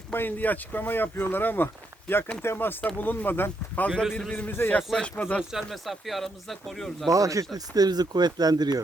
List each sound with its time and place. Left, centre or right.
0.1 s speech: left
2.8 s speech: left
4.8 s speech: centre
5.0 s speech: centre
5.4 s speech: centre
7.1 s speech: right